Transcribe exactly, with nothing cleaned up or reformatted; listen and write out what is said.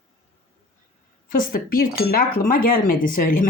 Fıstık bir türlü aklıma gelmedi söyleme.